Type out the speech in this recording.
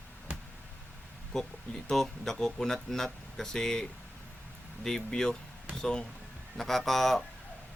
Ito, The Coconut Nut, kasi debut song. Nakaka